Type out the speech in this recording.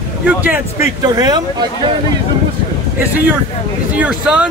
You can't speak to him. I can, he's a Muslim. Is he your son?